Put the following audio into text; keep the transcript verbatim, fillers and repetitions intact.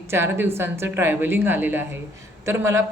चार दिवसांचं ट्रॅव्हलिंग आलेलं आहे, तर मला.